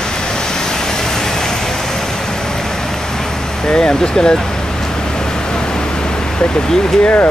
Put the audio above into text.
Okay, I'm just gonna take a view here.